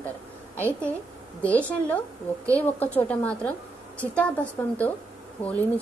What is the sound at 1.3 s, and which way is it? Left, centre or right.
A woman's voice, centre.